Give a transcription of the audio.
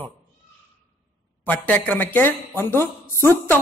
ಪಠ್ಯಕ್ರಮಕ್ಕೆ ಒಂದು ಸೂಕ್ತ.